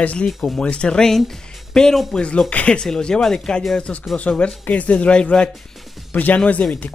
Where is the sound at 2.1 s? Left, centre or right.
Left.